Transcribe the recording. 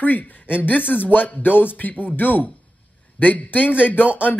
Creep. And this is what those people do. They things they don't understand.